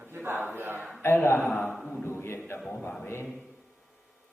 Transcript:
ဖြစ်ပါဘူးဗျာ။ အဲ့ဒါဟာ ကုသိုလ်ရဲ့သဘောပါပဲ။